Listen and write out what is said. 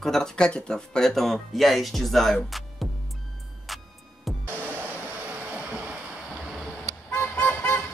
Квадрат катетов, поэтому я исчезаю.